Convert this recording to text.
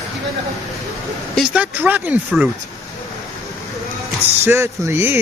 Is that dragon fruit? It certainly